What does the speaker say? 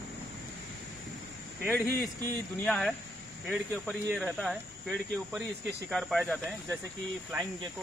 पेड़ ही इसकी दुनिया है, पेड़ के ऊपर ही ये रहता है, पेड़ के ऊपर ही इसके शिकार पाए जाते हैं, जैसे कि फ्लाइंग गेको।